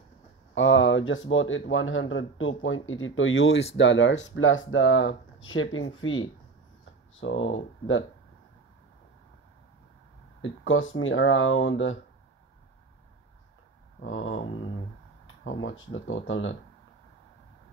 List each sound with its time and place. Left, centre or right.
0.6 s speech: left
10.4 s speech: left
14.0 s speech: left